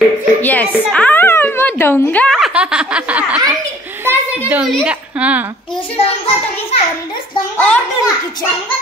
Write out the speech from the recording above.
Yes. దొంగ దొంగ. You should not go to these corridors or to the kitchen.